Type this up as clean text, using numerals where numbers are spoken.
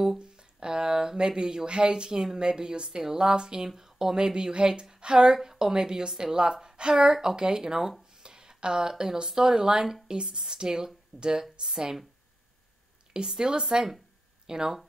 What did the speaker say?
Maybe you hate him, maybe you still love him, or maybe you hate her, or maybe you still love her, okay, you know. Storyline is still the same. It's still the same, you know.